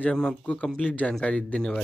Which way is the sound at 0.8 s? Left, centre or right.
Left.